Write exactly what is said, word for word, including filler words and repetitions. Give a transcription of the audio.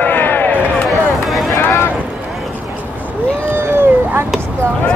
I'm just going.